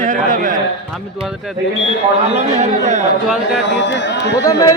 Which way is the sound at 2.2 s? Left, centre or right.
Right.